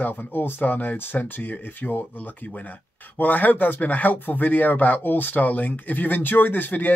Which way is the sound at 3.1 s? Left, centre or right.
Left.